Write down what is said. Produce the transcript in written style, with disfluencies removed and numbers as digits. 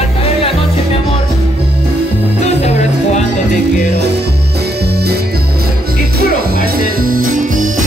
Al caer la noche, mi amor, tú sabrás cuánto te quiero. Y puro fácil.